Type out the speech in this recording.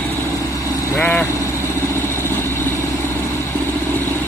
Nah.